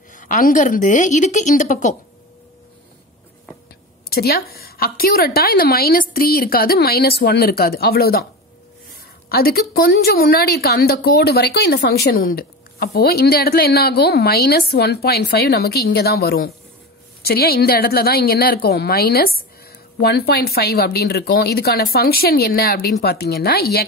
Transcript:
அங்கிருந்து இதுக்கு இந்த பக்கம், சரியா? அக்யூரேட்டா இந்த -3 இருக்காது, -1 இருக்காது, அவ்வளவுதான். அதுக்கு கொஞ்சம் முன்னாடி இருக்க அந்த கோடு வரைக்கும் இந்த ஃபங்க்ஷன் உண்டு. அப்போ இந்த இடத்துல என்ன ஆகும்? -1.5 நமக்கு இங்க தான் வரும். சரியா? இந்த இடத்துல தான் இங்க என்ன இருக்கும்? -1.5 அப்படின்னு இருக்கும். இதுக்கான ஃபங்க்ஷன் என்ன அப்படின்னு பாத்தீங்கன்னா.